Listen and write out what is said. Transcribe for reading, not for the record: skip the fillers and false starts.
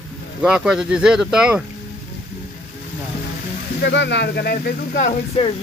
Alguma coisa a dizer, Dutão? Não. Não pegou nada, galera. Fez um carro de serviço.